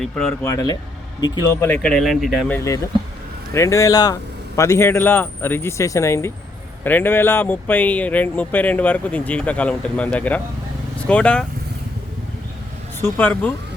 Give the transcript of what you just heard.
ఇప్పటివరకు వాడలే. డిక్కీ లోపల ఎక్కడ ఎలాంటి డ్యామేజ్ లేదు. 2017లో రిజిస్ట్రేషన్ అయింది. 2032 వరకు దీని జీవితకాలం ఉంటుంది మన దగ్గర. Skoda superb.